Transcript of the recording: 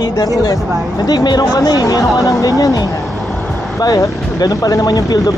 Hindi, meron ka na eh. Meron ka ng ganyan eh. Bay, ganun pa rin naman yung field of